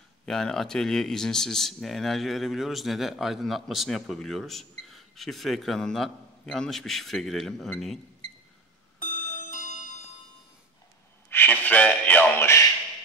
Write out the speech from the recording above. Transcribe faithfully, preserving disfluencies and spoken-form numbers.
Yani atölye izinsiz ne enerji verebiliyoruz ne de aydınlatmasını yapabiliyoruz. Şifre ekranından yanlış bir şifre girelim örneğin. Şifre yanlış.